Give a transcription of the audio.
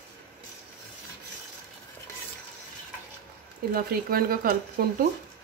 ఇలా ఫ్రీక్వెంట్గా కలుపుకుంటూ.